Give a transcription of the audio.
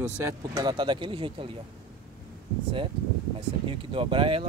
Certo? Porque ela tá daquele jeito ali, ó. Certo? Mas você tem que dobrar ela.